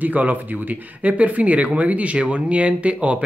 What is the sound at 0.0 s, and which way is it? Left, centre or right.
Speech, right.